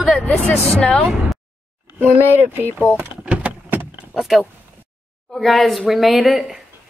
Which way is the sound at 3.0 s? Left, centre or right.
Right.